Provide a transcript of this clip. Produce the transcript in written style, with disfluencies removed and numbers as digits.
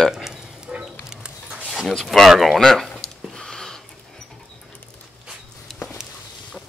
That. Got some fire going now.